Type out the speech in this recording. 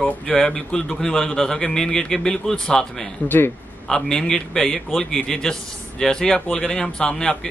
Shop जो है बिल्कुल दुख निवारण गुरुद्वारा साहब के मेन गेट के बिल्कुल साथ में है जी। आप मेन गेट पे आइए, कॉल कीजिए, जस्ट जैसे ही आप कॉल करेंगे हम सामने आपके।